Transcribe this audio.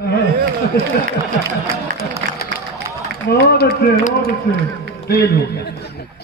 बहुत अच्छे, बहुत अच्छे। फेल हो गया।